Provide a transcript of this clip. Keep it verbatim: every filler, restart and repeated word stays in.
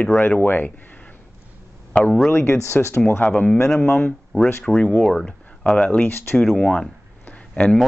Right away. A really good system will have a minimum risk reward of at least two to one. And most